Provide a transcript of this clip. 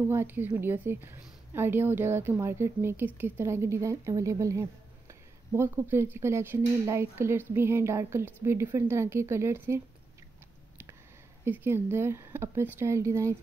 आज की इस वीडियो से आइडिया हो जाएगा कि मार्केट में किस किस तरह के डिज़ाइन अवेलेबल हैं। बहुत खूबसूरत सी कलेक्शन है, लाइट कलर्स भी हैं, डार्क कलर्स भी, डिफरेंट तरह के कलर्स हैं। इसके अंदर अपर स्टाइल डिज़ाइन।